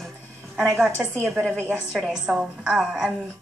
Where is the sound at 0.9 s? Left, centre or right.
Right.